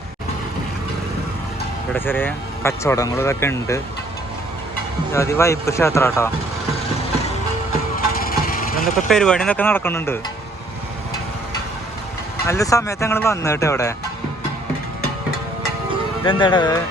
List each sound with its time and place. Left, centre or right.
1.9 s speech: centre
5.1 s speech: centre
7.9 s vehicle: left
9.0 s speech: centre
12.5 s speech: centre
16.2 s speech: centre